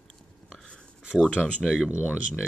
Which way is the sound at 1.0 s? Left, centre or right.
Centre.